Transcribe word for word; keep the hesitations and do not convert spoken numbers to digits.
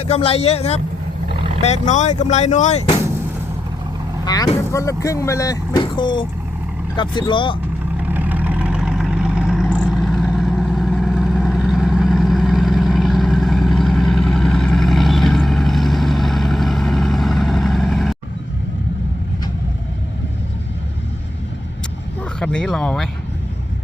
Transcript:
กำไรเยอะครับ แบกน้อยกำไรน้อย หารกันคนละครึ่งไปเลยไมโครกับสิบล้อ คันนี้รอไหม